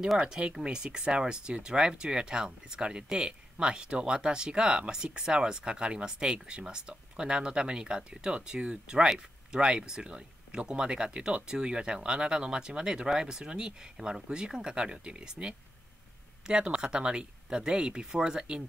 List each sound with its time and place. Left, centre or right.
0.2 s speech: right